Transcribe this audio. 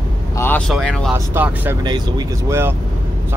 I also analyze stocks 7 days a week as well. So